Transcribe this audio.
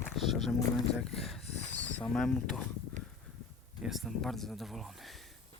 Szczerze mówiąc, jak samemu, to jestem bardzo zadowolony.